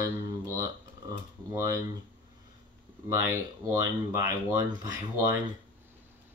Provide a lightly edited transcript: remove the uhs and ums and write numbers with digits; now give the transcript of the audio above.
1 by 1 by 1 by 1.